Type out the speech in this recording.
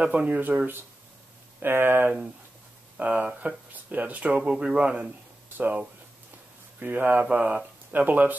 Headphone users, and yeah, the strobe will be running. So if you have epilepsy.